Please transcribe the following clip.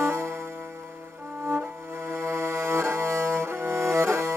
(no speech)